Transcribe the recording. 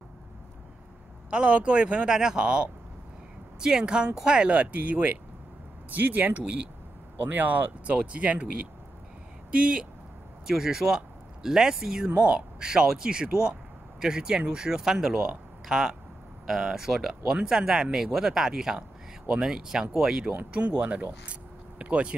Hello，各位朋友，大家好。健康快乐第一位，极简主义，我们要走极简主义。第一就是说，less is more，少即是多，这是建筑师范德罗他说的。我们站在美国的大地上，我们想过一种中国那种过去。